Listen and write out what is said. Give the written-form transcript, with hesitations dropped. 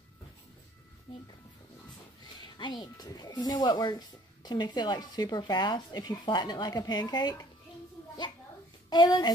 I need to do this. You know what works to mix it like super fast? If you flatten it like a pancake. Yep. It looks.